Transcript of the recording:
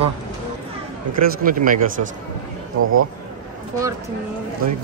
Îmi crezi că nu te mai găsesc. Oho. Foarte mult. Dar e